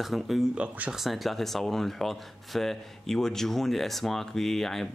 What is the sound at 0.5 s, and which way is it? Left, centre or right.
Speech, centre.